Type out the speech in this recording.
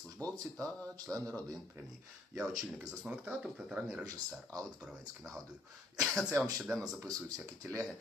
Службовці та члени родин прямі. Я очільник і засновник театру, театральний режисер Алекс Боровенський. Нагадую, це я вам щоденно записую всякі телеги.